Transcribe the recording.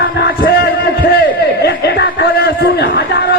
মাছের মুখে একটা করে সুই হাজারো।